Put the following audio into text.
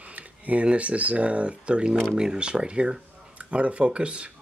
And this is 30 millimeters right here. Autofocus.